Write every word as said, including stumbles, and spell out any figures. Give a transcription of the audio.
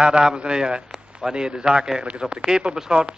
Ja, dames en heren, wanneer je de zaak eigenlijk eens op de keper beschouwt,